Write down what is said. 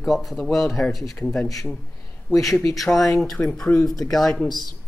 Got for the World Heritage Convention, we should be trying to improve the guidance.